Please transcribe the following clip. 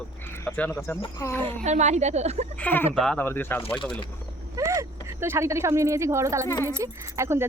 কাছে আনো, কাছে আনো। আর মাহি দেখো। দাঁত আবার দিকে সাজ ভয় পাবে লোক। তো শাড়ি টাড়ি সব নিয়ে নিয়েছি, ঘরও তালা দিয়ে দিয়েছি, এখন।